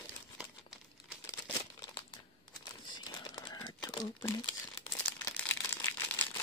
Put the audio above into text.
Let's see how to open it.